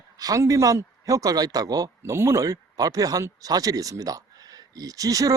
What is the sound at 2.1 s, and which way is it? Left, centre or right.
Speech, right.